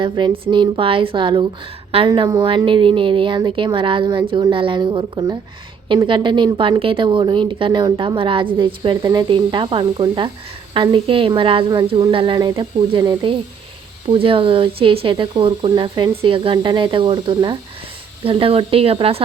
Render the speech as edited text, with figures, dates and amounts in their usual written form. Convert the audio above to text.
Friends నేను పాయసాలు అన్నము అన్నీ తినేది. అందుకే మా రాజు మంచిగా ఉండాలని కోరుకున్నా. ఎందుకంటే నేను పనికైతే పోను, ఇంటికనే ఉంటా. మా రాజు తెచ్చి పెడితేనే తింటా, పండుకుంటా. అందుకే మా రాజు మంచిగా ఉండాలని అయితే పూజ చేసి అయితే కోరుకున్నా ఫ్రెండ్స్. ఇక గంటనైతే కొడుతున్నా. గంట కొట్టి ఇక ప్రసాదం.